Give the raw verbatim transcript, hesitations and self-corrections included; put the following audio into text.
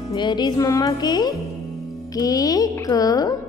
Where is Mama K? K K.